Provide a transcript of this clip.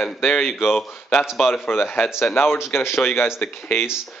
And there you go. That's about it for the headset. Now we're just going to show you guys the case.